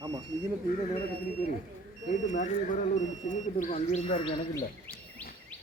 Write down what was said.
ஆமாம், இதில் கீழே நேராக கத்திரி போயிரு. போயிட்டு மேக்கனி பாரு, அதில் ஒரு செங்கல் கட்டு இருக்கும், அங்கே இருந்தால் இருக்கும், எனக்கு இல்லை.